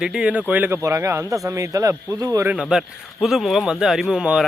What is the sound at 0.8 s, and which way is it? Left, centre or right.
Speech, right.